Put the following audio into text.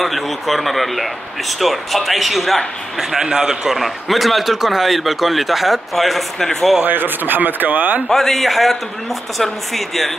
اللي هو corner ال store، حط اي شيء هناك. نحن عندنا هذا ال corner، ومثل ما قلت لكم هاي البلكون اللي تحت، وهي غرفتنا اللي فوق، وهي غرفة محمد كمان. وهذه هي حياتنا بالمختصر المفيد يعني.